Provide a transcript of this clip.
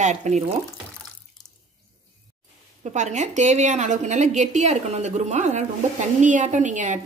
Add பண்ணிடுவோம். இப்போ பாருங்கள், தேவையான அளவுக்கு நல்லா கெட்டியாக இருக்கணும் அந்த குருமா. அதனால் ரொம்ப தண்ணியாட்டம் நீங்கள் ஆட்